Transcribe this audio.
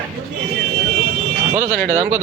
কত চান এটা দাম কত?